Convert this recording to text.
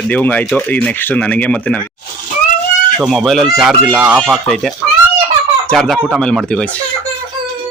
ದೇವಂಗೆ ಆಯಿತು. ಈ ನೆಕ್ಸ್ಟ್ ನನಗೆ ಮತ್ತು ನಾವು. ಸೊ ಮೊಬೈಲಲ್ಲಿ ಚಾರ್ಜ್ ಇಲ್ಲ, ಆಫ್ ಆಗ್ತೈತೆ. ಚಾರ್ಜ್ ಹಾಕ್ಬಿಟ್ಟು ಆಮೇಲೆ ಮಾಡ್ತೀವಿ ಗೈಸ್.